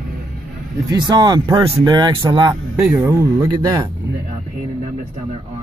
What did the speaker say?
If you saw in person, they're actually a lot bigger. Oh, look at that. Pain and numbness down their arm.